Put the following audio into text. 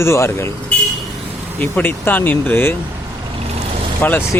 எழுதுவார்கள். இப்படித்தான் இன்று பல.